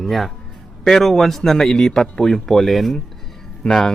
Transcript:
Niya. Pero once na nailipat po yung pollen ng